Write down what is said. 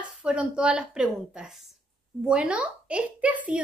Fueron todas las preguntas. Bueno, este ha sido